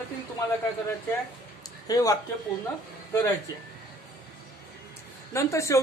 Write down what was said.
तुम्हाला काय करायचे आहे? हे वाक्य पूर्ण करायचे आहे. नंतर शेवटी.